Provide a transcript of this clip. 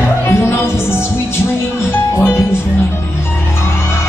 You don't know if it's a sweet dream or a beautiful nightmare.